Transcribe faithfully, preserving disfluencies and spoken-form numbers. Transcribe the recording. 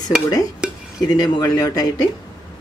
കൂടെ ഇതിന്റെ മുകളിലോട്ടായിട്ട്.